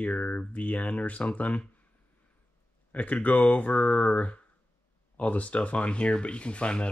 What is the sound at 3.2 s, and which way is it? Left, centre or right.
Speech, left.